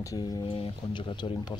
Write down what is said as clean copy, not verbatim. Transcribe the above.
Con giocatori importanti.